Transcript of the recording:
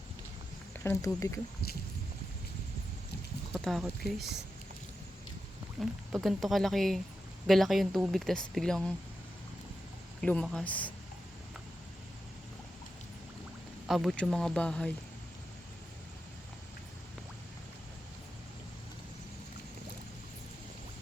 Laki ng tubig oh. Nakatakot guys. Pag ganito kalaki, galaki yung tubig tas biglang lumakas. Abot yung mga bahay.